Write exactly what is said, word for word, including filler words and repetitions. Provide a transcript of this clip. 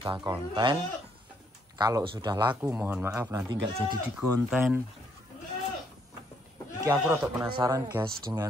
Kita konten, kalau sudah laku, mohon maaf, nanti nggak jadi di konten. Iki aku rada penasaran, guys, dengan.